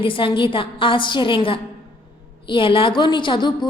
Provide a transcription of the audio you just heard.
సంగీత ఆశ్చర్యంగా. ఎలాగో నీ చదువు.